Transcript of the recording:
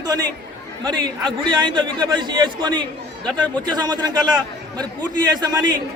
మరి ఆ గుడి ఆయనతో విగ్రహ ప్రతిష్ఠ చేసుకొని గత వచ్చే సంవత్సరం కల్లా మరి పూర్తి చేస్తామని.